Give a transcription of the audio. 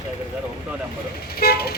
శేఖర్ గారు 1వ నెంబరు.